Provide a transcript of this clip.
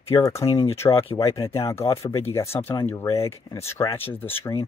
If you're ever cleaning your truck, you're wiping it down, God forbid you got something on your rag and it scratches the screen.